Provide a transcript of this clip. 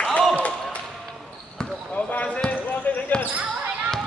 好。好，先。